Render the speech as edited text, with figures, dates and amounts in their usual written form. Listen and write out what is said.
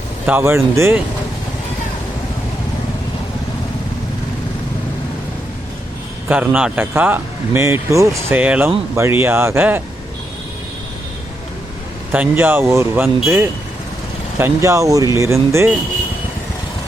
தவழ்ந்து கர்நாடகா மேட்டூர் சேலம் வழியாக தஞ்சாவூர் வந்து தஞ்சாவூரிலிருந்து.